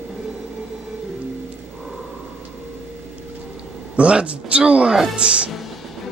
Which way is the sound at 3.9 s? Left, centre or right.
Right.